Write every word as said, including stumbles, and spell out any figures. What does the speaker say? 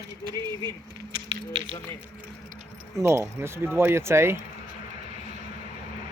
Дуріє він е, за ним. Ну, вони собі двоє цей.